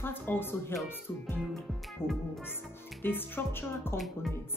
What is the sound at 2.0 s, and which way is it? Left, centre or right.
Speech, left.